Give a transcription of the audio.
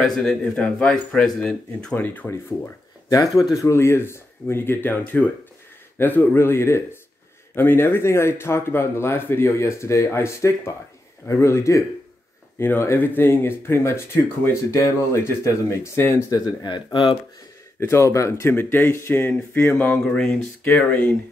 President, if not vice president, in 2024. That's what this really is when you get down to it. That's what really it is. I mean, everything I talked about in the last video yesterday, I stick by. I really do. You know, everything is pretty much too coincidental. It just doesn't make sense, doesn't add up. It's all about intimidation, fear-mongering, scaring.